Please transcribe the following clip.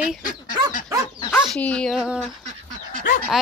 Și